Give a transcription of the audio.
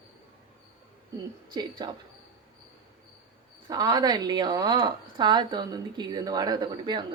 ம் சரி சாப்பிடு. சாதம் இல்லையா? சாதத்தை வந்து வந்து கேட்குது. அந்த வடகத்தை கொண்டு போய் அங்கே.